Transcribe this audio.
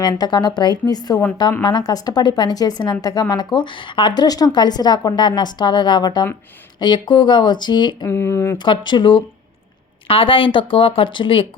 ఎంతగానో ప్రయత్నిస్తూ ఉంటాం. మనం కష్టపడి పనిచేసినంతగా మనకు అదృష్టం కలిసి రాకుండా నష్టాలు రావటం, ఎక్కువగా వచ్చి ఖర్చులు, ఆదాయం తక్కువ, ఖర్చులు ఎక్కువ.